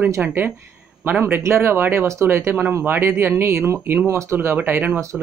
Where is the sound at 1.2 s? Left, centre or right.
Right.